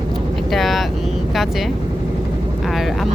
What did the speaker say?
একটা কাজে। আর।